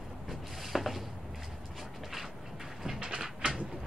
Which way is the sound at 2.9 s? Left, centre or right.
Right.